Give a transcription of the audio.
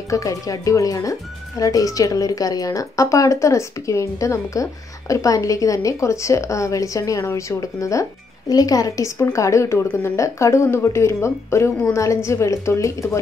ഒക്കെ കഴിക്കാം, അടിപൊളിയാണ്, നല്ല ടേസ്റ്റി ആയിട്ടുള്ളൊരു കറിയാണ്. അപ്പോൾ അടുത്ത റെസിപ്പിക്ക് വേണ്ടിയിട്ട് നമുക്ക് ഒരു പാനിലേക്ക് തന്നെ കുറച്ച് വെളിച്ചെണ്ണയാണ് ഒഴിച്ചു കൊടുക്കുന്നത്. ഇതിലേക്ക് അര ടീസ്പൂൺ കടുക് ഇട്ട് കൊടുക്കുന്നുണ്ട്. കടുക് ഒന്ന് പൊട്ടി വരുമ്പം ഒരു 3-4 വെളുത്തുള്ളി ഇതുപോലെ